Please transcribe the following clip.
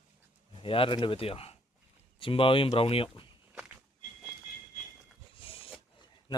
யார் ரெண்டு பேர்த்தையும்? சிம்பாவையும் ப்ரௌனியும். என்ன?